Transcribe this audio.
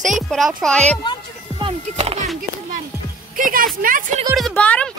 Safe, but I'll try it. Why don't you get to the bottom? Get to the bottom. Get to the bottom. Okay, guys, Matt's going to go to the bottom.